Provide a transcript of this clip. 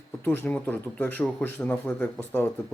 Потужні мотори. Тобто, якщо ви хочете на FlyTech поставити.